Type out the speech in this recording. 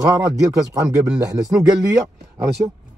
الغرض ديالك تبقى مقابلنا حنا. شنو قال لي؟ أنا شوف.